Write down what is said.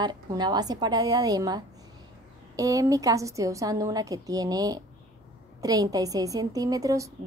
Una base para diadema. En mi caso estoy usando una que tiene 36 centímetros.